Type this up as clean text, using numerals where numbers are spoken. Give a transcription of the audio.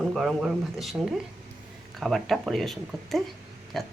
গরম গরম ভাতের সঙ্গে খাবারটা পরিবেশন করতে যাচ্ছি।